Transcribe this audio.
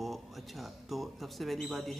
अच्छा, तो सबसे पहली बात यह।